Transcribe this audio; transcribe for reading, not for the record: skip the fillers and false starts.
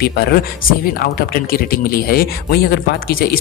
पर 7 out of 10 की rating मिली है। वहीं अगर बात की जाए इस